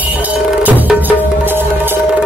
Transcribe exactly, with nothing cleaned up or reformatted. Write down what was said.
(no speech)